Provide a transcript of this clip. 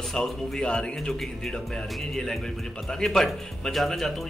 South movie आ रही है जो कि हिंदी डब में आ रही है। ये लैंग्वेज मुझे पता नहीं है, बट मैं जानना चाहता हूँ।